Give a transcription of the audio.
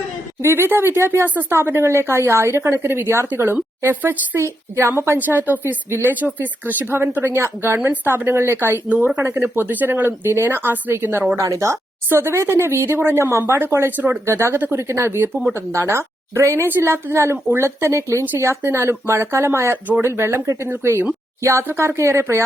വിവിധ വിദ്യാഭ്യാസ സ്ഥാപനങ്ങളിലേക്കായി ആയിരക്കണക്കിന് വിദ്യാർത്ഥികളും FHC, ഗ്രാമപഞ്ചായത്ത് office, village office, കൃഷിഭവൻ തുടങ്ങിയ ഗവൺമെന്റ് സ്ഥാപനങ്ങളിലേക്കായി നൂറുകണക്കിന് പൊതുജനങ്ങളും ദിനേന ആശ്രയിക്കുന്ന റോഡാണിത്. സ്വതവേ തന്നെ വീതി കുറഞ്ഞ മമ്പാട് കോളേജ് റോഡ് ഗതാഗത കുരുക്കിനാൽ വീർപ്പുമുട്ടുന്നതാണ്. ഡ്രെയിനേജ് ഇല്ലാത്തതിനാലും ഉള്ളത് തന്നെ ക്ലീൻ ചെയ്യാത്തതിനാലും മഴക്കാലമായാൽ റോഡിൽ വെള്ളം കെട്ടിനിൽക്കുകയും യാത്രക്കാർക്കേറെ.